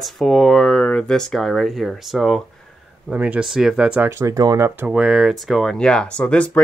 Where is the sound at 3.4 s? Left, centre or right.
Centre.